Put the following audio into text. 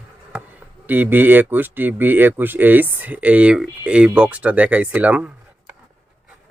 TB21, TB21H, এই বক্সটা দেখাইছিলাম।